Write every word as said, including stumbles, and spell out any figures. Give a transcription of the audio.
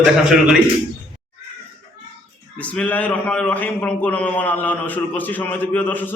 দেখান শুরু করি। বিসমিল্লাহির রহমানির রহিম। পরম করুণাময় মহান আল্লাহ নামে শুরু করছি। সম্মানিত প্রিয় দর্শক।